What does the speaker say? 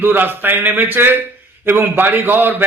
রাস্তায় নেমেছে এবং বাড়িঘর।